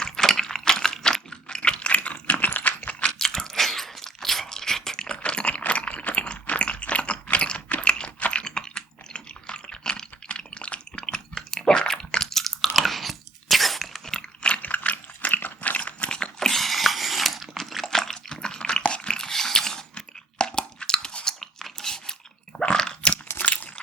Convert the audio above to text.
(no speech)